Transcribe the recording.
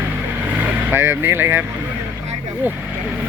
ไปแบบนี้เลยครับ โอ้